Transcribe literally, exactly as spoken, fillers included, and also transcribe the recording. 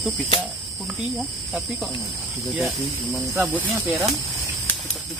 Itu bisa kunti ya, tapi kok Hmm, bisa ya, jadi cuman rambutnya perang seperti.